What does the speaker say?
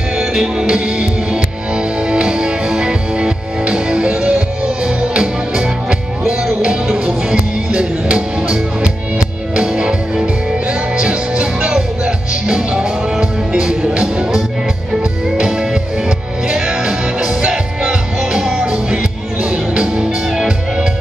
In me. But oh, what a wonderful feeling. Yeah, just to know that you are near. Yeah, it sets my heart reeling.